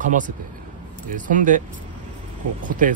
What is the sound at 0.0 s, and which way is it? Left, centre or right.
Speech, right.